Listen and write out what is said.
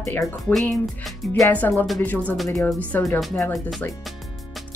They are queens. Yes, I love the visuals of the video. It was so dope. They have like this like